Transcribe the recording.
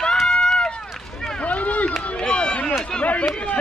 Brady!